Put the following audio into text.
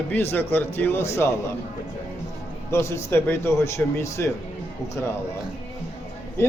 Тобі закортіло сала. Досить з тебе й того, що мій сир украла. І